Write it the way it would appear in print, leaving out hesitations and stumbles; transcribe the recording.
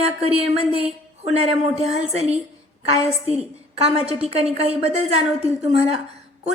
करिअरमध्ये होणाऱ्या मोठ्या हालचाली काय असतील? कामाच्या ठिकाणी काही बदल जाणवतील तुम्हाला.